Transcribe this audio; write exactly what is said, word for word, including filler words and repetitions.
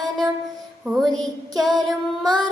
ഒരിക്കലും.